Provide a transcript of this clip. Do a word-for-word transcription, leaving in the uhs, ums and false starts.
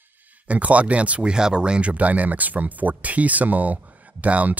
In clog dance, we have a range of dynamics from fortissimo down